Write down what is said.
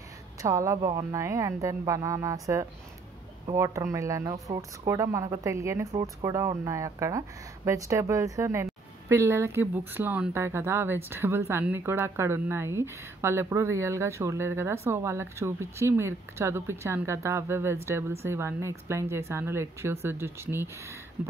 చాలా బాగున్నాయి. And then bananas, watermelon, fruits కూడా మనకు తెలియని ఫ్రూట్స్ కూడా ఉన్నాయి అక్కడ. వెజిటేబుల్స్ నేను పిల్లలకి బుక్స్లో ఉంటాయి కదా, ఆ వెజిటేబుల్స్ అన్నీ కూడా అక్కడ ఉన్నాయి. వాళ్ళు ఎప్పుడూ రియల్గా చూడలేదు కదా, సో వాళ్ళకి చూపించి మీరు చదివించాను కదా అవే వెజిటేబుల్స్ ఇవన్నీ ఎక్స్ప్లెయిన్ చేశాను. లెట్యూస్, జుచ్చిని.